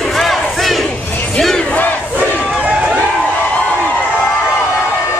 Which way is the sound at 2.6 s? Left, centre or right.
Right.